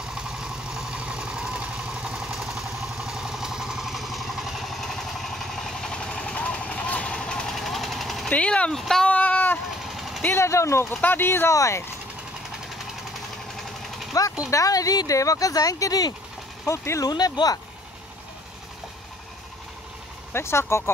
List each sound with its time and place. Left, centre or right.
0.1 s vehicle: centre
1.6 s vehicle: centre
1.9 s vehicle: centre
8.3 s speech: centre
8.7 s speech: centre
9.0 s a sound: left
10.2 s speech: left
11.0 s speech: left
11.5 s speech: left
14.2 s speech: left
16.6 s speech: left
17.0 s speech: left
20.3 s speech: left